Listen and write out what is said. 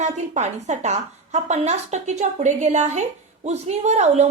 पाणीसाठा हा 50%च्या पुढे गेला आहे. उजनीवर अवलंबून.